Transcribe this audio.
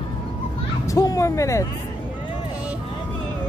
2 more minutes. Okay.